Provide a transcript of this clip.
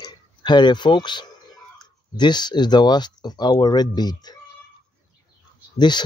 Hi there folks, this is the last of our redbeet. This